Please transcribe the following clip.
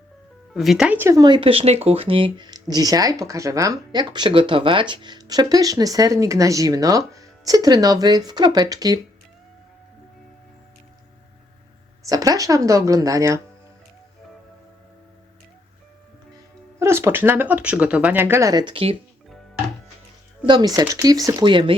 Witajcie w mojej pysznej kuchni. Dzisiaj pokażę Wam, jak przygotować przepyszny sernik na zimno, cytrynowy w kropeczki. Zapraszam do oglądania. Rozpoczynamy od przygotowania galaretki. Do miseczki wsypujemy